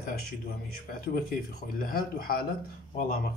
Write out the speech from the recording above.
تاشی دووەمیش بکات و بە کەیفی خۆی. لە هەردوو حالەت وەڵامەکە.